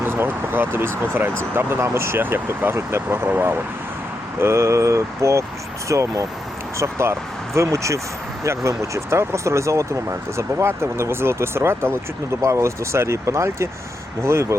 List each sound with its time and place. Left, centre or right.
0.0 s speech: right